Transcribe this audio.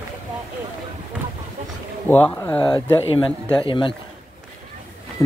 ودائما دائما.